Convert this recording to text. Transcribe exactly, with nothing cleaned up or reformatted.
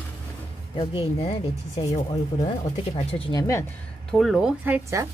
여기에 있는 레티지아 이 얼굴은 어떻게 받쳐주냐면 돌로 살짝.